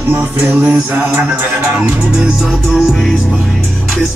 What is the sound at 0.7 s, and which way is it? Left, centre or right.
Mantra, right.